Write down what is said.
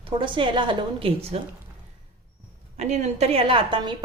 थोडंसं याला हलवून घ्यायचं आणि नंतर याला आता मी